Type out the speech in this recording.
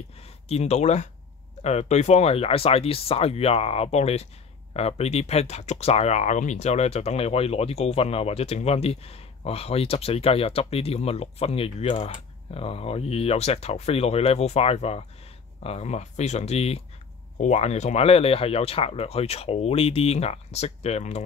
見到咧對方係踩晒啲鯊魚啊，幫你俾啲 predator 捉晒啊，咁然之後咧就等你可以攞啲高分啊，或者剩翻啲哇可以執死雞啊，執呢啲咁嘅6分嘅魚啊，啊可以有石頭飛落去 level 5 啊，啊咁啊非常之好玩嘅，同埋咧你係有策略去儲呢啲顏色嘅唔同。